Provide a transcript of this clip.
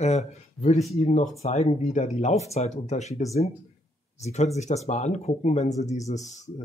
Würde ich Ihnen noch zeigen, wie da die Laufzeitunterschiede sind. Sie können sich das mal angucken, wenn Sie dieses